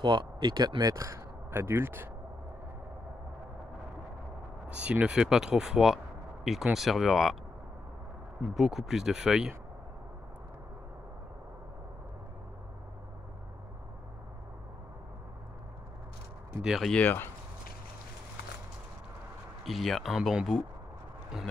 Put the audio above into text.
3 et 4 mètres adultes. S'il ne fait pas trop froid, il conservera beaucoup plus de feuilles. Derrière, il y a un bambou. On